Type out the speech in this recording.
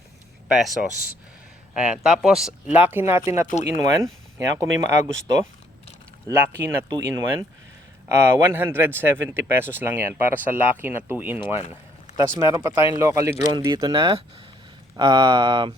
Pesos. Ayan. Tapos, lucky natin na 2 in 1. Ayan, kung may maagusto. Lucky na 2 in 1. 170 pesos lang yan para sa lucky na 2 in 1. Tapos meron pa tayong locally grown dito na